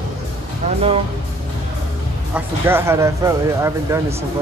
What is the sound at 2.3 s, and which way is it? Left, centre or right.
Speech, centre.